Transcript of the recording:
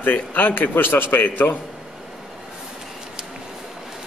Anche questo aspetto.